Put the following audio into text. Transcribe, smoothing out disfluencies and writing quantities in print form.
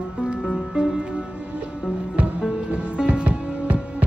(no speech)